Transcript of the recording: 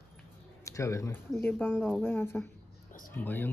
क्या है इसमें? ये बांगा होगा यहाँ से। भाई।